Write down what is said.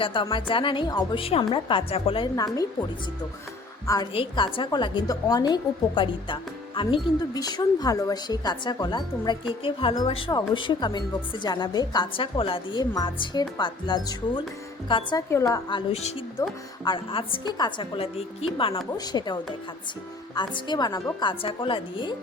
তো আমার জানা নেই, অবশ্যই আমরা কাঁচা কলার নামেই পরিচিত। আর এই কাঁচা কলা কিন্তু অনেক উপকারিতা। আমি কিন্তু ভীষণ ভালোবাসি এই কাঁচা কলা। তোমরা কে কে ভালোবাসো অবশ্যই কমেন্ট বক্সে জানাবে। কাঁচা কলা দিয়ে মাছের পাতলা ঝোল, কাঁচা কলা আলু সিদ্ধ। আর আজকে কাঁচা কলা দিয়ে কি বানাবো সেটাও দেখাচ্ছি। আজকে বানাবো কাঁচা কলা দিয়ে।